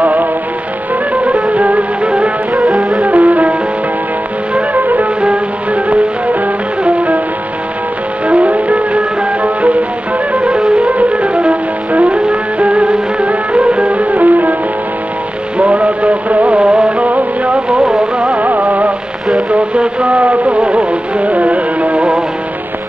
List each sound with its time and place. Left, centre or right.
0.0 s music: right
4.6 s music: right
5.2 s music: right
8.3 s music: right
15.5 s music: right
16.5 s music: right
17.6 s music: right
18.4 s music: right
19.5 s music: right